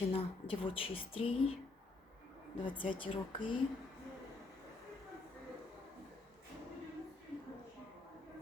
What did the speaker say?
Дівочий стрій, 20-ті роки.